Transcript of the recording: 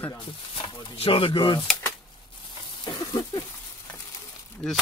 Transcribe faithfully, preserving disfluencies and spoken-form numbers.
Show the goods.